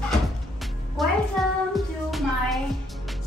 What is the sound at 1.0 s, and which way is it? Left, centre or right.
Music, centre.